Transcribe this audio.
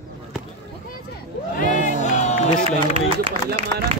Base line पे। जो पहला मारा।